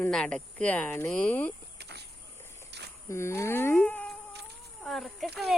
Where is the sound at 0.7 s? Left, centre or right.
Left.